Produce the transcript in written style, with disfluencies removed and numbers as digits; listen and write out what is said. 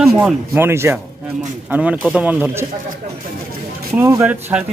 মন। মন হিসাব? হ্যাঁ, মন। আনুমানিক কত মন ধরছে? কোনো গাড়ি 3.5।